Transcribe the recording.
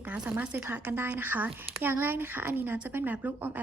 นะสามารถซื้อคละกันได้นะคะ อย่างแรกนะคะ อันนี้นะจะเป็นแบบลูกอม